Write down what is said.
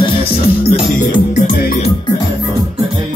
The S, the T, the A, the F, the A.